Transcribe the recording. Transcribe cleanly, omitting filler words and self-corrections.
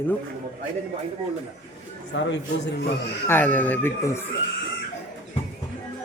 Sir big ബോസിലുള്ളതാണ്. അതെ, big boss.